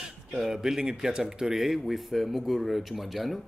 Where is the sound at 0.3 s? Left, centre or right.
Centre.